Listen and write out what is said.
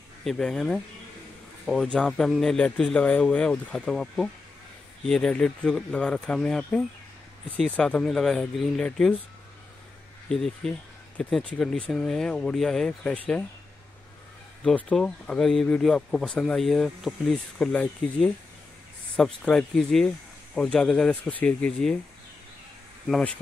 ये बैंगन है। और जहाँ पे हमने लेट्यूस लगाया हुआ है वो दिखाता हूँ आपको। ये रेड लेट्यूस लगा रखा है हमने यहाँ पे, इसी के साथ हमने लगाया है ग्रीन लेट्यूस। ये देखिए कितनी अच्छी कंडीशन में है, बढ़िया है, फ्रेश है। दोस्तों अगर ये वीडियो आपको पसंद आई है तो प्लीज़ इसको लाइक कीजिए, सब्सक्राइब कीजिए और ज़्यादा से ज़्यादा इसको शेयर कीजिए। नमस्कार।